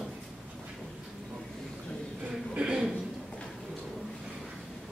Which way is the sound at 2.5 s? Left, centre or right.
Centre.